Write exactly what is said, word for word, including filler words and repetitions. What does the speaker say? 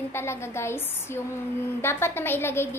Talaga guys, yung dapat na mailagay dito.